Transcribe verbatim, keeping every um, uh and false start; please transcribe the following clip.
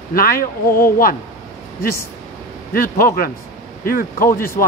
nine oh oh one. This, this programs, he will call this one.